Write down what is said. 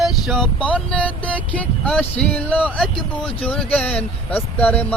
স্বপনে দেখি আসিল এক বুজুর্গেন, রাস্তার।